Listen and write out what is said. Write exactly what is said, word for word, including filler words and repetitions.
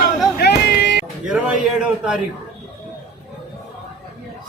ఇరవై ఏడవ తారీఖు.